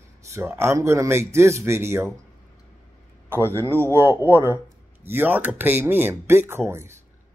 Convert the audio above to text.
So I'm going to make this video because the New World Order, y'all can pay me in Bitcoins.